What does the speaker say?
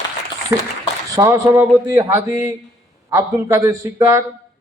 সহসভাপতি হাজী আব্দুল কাদের শিকদার।